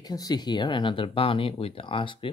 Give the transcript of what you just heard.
You can see here another bunny with the ice cream.